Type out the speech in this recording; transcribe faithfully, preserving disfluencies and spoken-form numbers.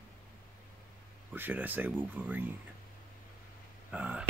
Or should I say Wolverine? Uh,